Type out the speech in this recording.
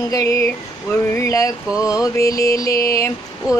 உள்ள கோவிலிலே.